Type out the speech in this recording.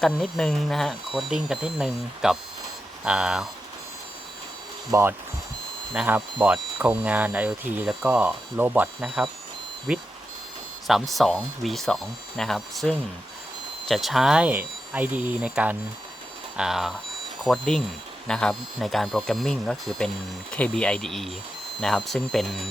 กันนิดนึงนะฮะ coding กันนิดนึงกับ บอร์ด นะครับบอร์ดโครงงาน IoT แล้วก็ robot นะครับ WIT 32 V2 นะครับ ซึ่ง จะใช้ IDE ในการ coding นะครับในการ programming ก็คือเป็น KB IDE นะครับ ซึ่งเป็น